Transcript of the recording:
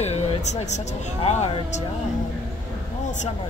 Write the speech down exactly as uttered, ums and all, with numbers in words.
It's like such a hard job. All summer.